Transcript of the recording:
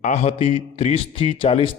આ હતી 30થી 40.